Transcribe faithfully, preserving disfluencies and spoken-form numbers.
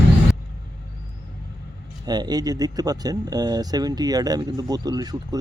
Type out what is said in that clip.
হ্যাঁ, এই যে দেখতে পাচ্ছেন সেভেন্টি ইয়ার্ডে আমি কিন্তু বোতলে শ্যুট করে।